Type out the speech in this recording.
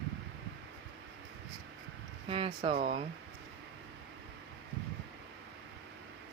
52